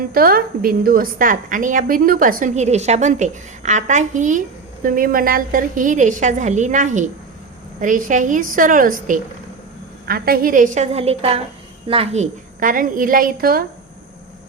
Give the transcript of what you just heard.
बिंदू असतात आणि या बिंदूपासून ही रेषा बनते. आता ही तुम्ही म्हणाल तर ही रेषा झाली नाही, रेषा ही सरळ असते. आता ही रेषा झाली का? नाही, कारण हिला इथं.